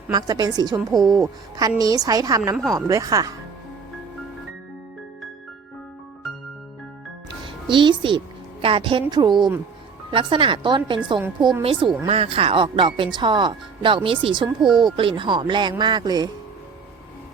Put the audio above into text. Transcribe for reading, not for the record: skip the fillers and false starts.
มักจะเป็นสีชมพู พันธุ์นี้ใช้ทำน้ำหอมด้วยค่ะ 20 กาเทนทรูม ลักษณะต้นเป็นทรงพุ่มไม่สูงมากค่ะ ออกดอกเป็นช่อ ดอกมีสีชมพู กลิ่นหอมแรงมากเลย